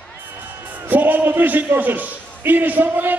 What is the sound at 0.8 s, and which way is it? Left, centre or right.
A man's voice, right.